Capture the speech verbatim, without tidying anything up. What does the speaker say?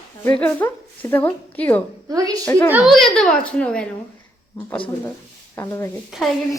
বের করো তো সীতাভোগ কি গো? তোমাকে সীতাভোগ এত পছন্দ কেন? পছন্দ কালো ব্যাগে। খালি।